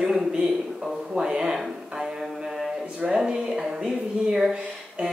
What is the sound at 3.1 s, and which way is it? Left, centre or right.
Speech, centre.